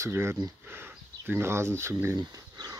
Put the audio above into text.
Zu werden, den Rasen zu mähen.